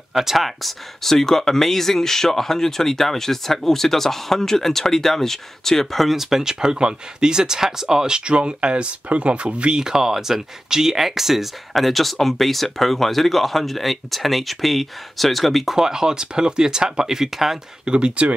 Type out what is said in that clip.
Attacks. So you've got Amazing Shot, 120 damage. This attack also does 120 damage to your opponent's bench Pokemon. These attacks are as strong as Pokemon for V cards and GXs, and they're just on basic Pokemon. It's only got 110 HP, so it's going to be quite hard to pull off the attack, but if you can, you're going to be doing